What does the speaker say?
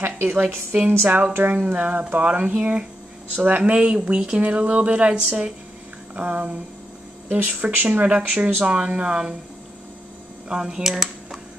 It like thins out during the bottom here, so that may weaken it a little bit, I'd say. There's friction reductors on here.